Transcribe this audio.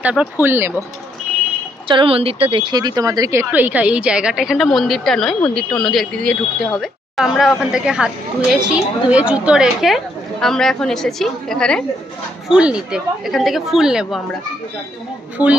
তারপর ফুল নেব। চলো মন্দিরটা দেখিয়ে দিই তোমাদেরকে একটু। এই জায়গাটা, এখানটা মন্দিরটা নয়, মন্দিরটা অন্য দিক দিয়ে ঢুকতে হবে। আমরা ওখান থেকে হাত ধুয়েছি, ধুয়ে জুতো রেখে আমরা এখন এসেছি এখানে ফুল নিতে। এখান থেকে ফুল নেব আমরা। ফুল।